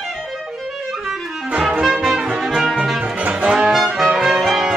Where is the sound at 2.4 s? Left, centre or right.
Centre.